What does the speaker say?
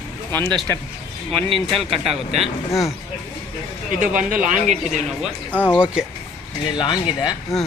ಒಂದು step 1 ಇಂಚಲ್ಲಿ cut ಆಗುತ್ತೆ. ಇದು ಬಂದು ಲಾಂಗ್ ಇಟ್ಟಿದ್ದೀವಿ ನಾವು. ಹಾಂ ಓಕೆ. ಇಲ್ಲಿ ಲಾಂಗ್ ಇದೆ.